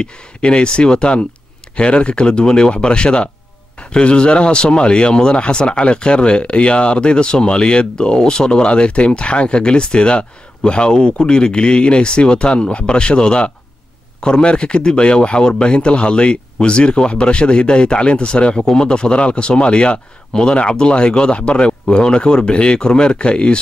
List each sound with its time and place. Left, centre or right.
0.0 s speech: left